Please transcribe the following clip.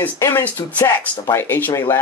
Is Image to Text by HMALab.